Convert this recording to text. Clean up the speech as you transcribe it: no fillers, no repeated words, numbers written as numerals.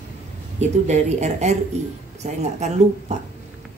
Itu dari RRI, saya nggak akan lupa.